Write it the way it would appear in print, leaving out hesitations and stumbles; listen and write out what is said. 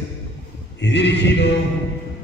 Y dirigido.